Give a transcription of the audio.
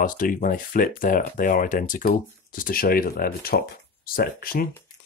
Do when they flip, they are identical, just to show you that they're the top section.